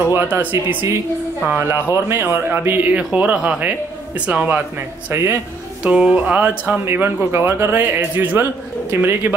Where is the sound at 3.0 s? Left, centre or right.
Centre.